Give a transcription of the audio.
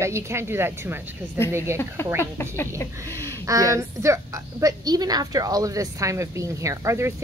But you can't do that too much because then they get cranky. Yes. But even after all of this time of being here, are there